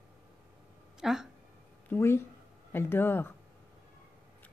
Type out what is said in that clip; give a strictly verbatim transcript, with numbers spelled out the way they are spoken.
Ah, oui, elle dort.